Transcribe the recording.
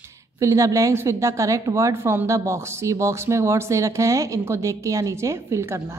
Fill in the blanks with the correct word from the box. ये box में words दे रखे हैं, इनको देख के यहाँ नीचे फिल करना।